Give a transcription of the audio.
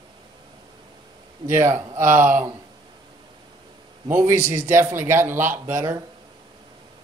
Yeah. Movies, he's definitely gotten a lot better.